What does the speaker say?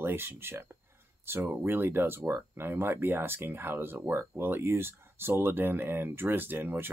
Relationship. So it really does work. Now you might be asking, how does it work? Well, it used Solodyn and Drisdyn, which